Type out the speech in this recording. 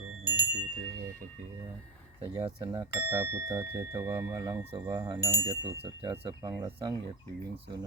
โหตุ เทโว สุขี Jayāsanāgatā buddhā jetvā māraṃ savāhanaṃ, catusaccāsabhaṃ rasaṃ ye piviṃsu